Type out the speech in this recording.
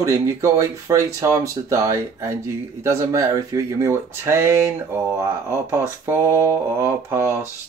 Him, you've got to eat 3 times a day, and it doesn't matter if you eat your meal at 10 or at 4:30 or half past.